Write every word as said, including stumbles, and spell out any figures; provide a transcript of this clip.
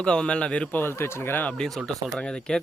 அவன் மேல நான் வெறுப்பை வளர்த்து வச்சுருக்கிறேன் அப்படின்னு சொல்லிட்டு சொல்றாங்க. இதை கேட்க.